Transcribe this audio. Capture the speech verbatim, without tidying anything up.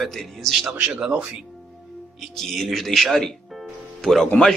Elias estava chegando ao fim e que ele os deixaria. Por algumas